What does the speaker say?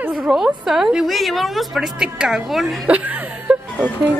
Rosas. Le voy a llevar unos para este cagón. Okay.